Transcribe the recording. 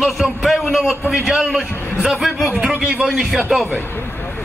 Ponoszą pełną odpowiedzialność za wybuch II wojny światowej.